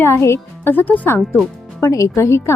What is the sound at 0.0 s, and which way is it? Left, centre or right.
Speech, left.